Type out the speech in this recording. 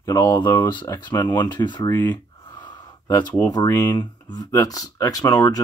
Got all of those. X-Men 1, 2, 3. That's Wolverine. That's X-Men Origins.